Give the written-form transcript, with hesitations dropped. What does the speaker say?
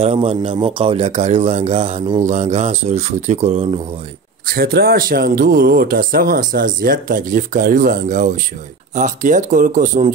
گرمان نامو قولہ کاری لنگا ہنون لنگان سوری ݯھوتی کورونو ہوئے۔ ݯھترار شاندورو ٹسفان سار زیاد تکلیف کاری لنگا اوشوئے۔ احتیاط کوریکو سُم۔